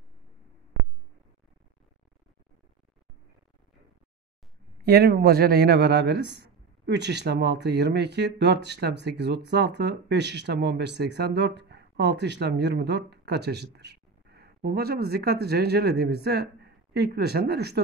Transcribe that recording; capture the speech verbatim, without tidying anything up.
Yeni bir bulmacayla yine beraberiz. üç işlem altı yirmi iki, dört işlem sekiz otuz altı, beş işlem on beş seksen dört, altı işlem yirmi dört kaç eşittir? Bulmacamızı dikkatlice incelediğimizde ilk bileşenler üç dört.